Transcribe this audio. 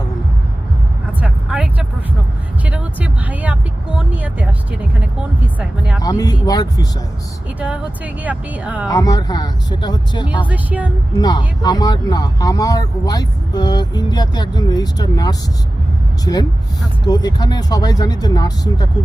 না। আচ্ছা, আরেকটা প্রশ্ন, সেটা হচ্ছে ভাইয়া আপনি কোন ইয়াতে আসছেন এখানে, কোন ভিসায়? মানে আপনি আমি ওয়ার্ক ভিসায়। এটা হচ্ছে কি আপনি আমার, হ্যাঁ, সেটা হচ্ছে মিউজিশিয়ান? না, আমার ওয়াইফ ইন্ডিয়াতে একজন রেজিস্টার্ড নার্স ছিলেন। তো এখানে সবাই জানে যে নার্সিংটা খুব